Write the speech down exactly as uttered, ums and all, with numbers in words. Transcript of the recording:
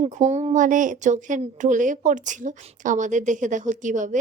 ঘুম মানে চোখে ঢুলে পড়ছিল। আমাদের দেখে দেখো কিভাবে।